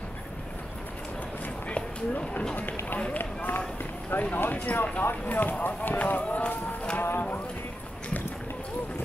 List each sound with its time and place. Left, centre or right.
1.7 s a sound: left
3.2 s run: left
4.1 s speech: left
5.0 s speech: left
6.2 s speech: left
7.0 s speech: left